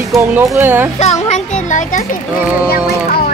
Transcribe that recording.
กรงนกด้วยนะ 2,790เงินหนูยังไม่พอ